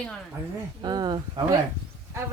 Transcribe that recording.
ไปเลย เออ เอาไง